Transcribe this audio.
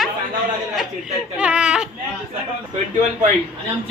सांगावं लागेल का चिडतायत का? हा. 21 पॉईंट.